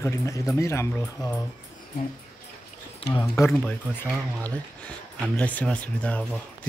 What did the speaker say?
रेकर्डिङमा एकदमै राम्रो गर्नुभएको छ उहाँले। हामीलाई सेवा सुविधा अब।